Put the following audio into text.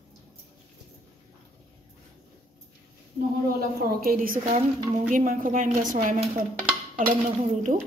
নহৰু অলপ সৰহকৈ দিছোঁ, কাৰণ মুৰ্গী মাংস বা এনেকুৱা চৰাই মাংসত অলপ নহৰুটো।